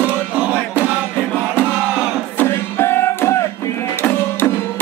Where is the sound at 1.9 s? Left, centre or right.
Centre.